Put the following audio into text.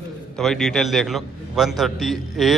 तो भाई डिटेल देख लो, 138।